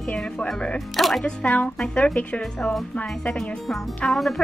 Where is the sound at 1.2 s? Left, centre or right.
Left.